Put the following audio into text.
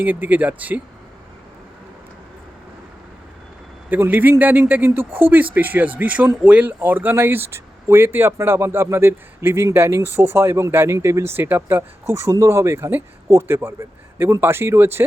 এর দিকে যাচ্ছি। দেখুন, লিভিং ডাইনিংটা কিন্তু খুবই স্পেশিয়াস, ভীষণ ওয়েল অর্গানাইজড ওয়েতে আপনারা আপনাদের living dining, sofa এবং dining table set আপটা খুব সুন্দরভাবে এখানে করতে পারবেন। দেখুন, পাশেই রয়েছে।